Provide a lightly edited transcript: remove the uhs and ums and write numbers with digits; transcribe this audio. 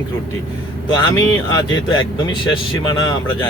রোডটি। তো আমি যেহেতু একদমই শেষ সীমানা, আমরা জানি।